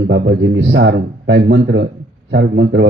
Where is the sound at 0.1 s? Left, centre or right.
Right.